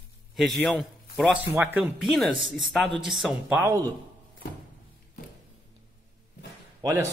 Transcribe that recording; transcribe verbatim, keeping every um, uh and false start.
Região próximo a Campinas, estado de São Paulo. Olha